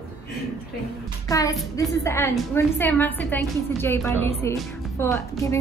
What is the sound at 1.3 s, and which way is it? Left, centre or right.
A woman's voice, centre.